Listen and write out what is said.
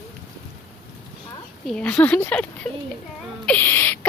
ఏం మాట్లాడుతుంది?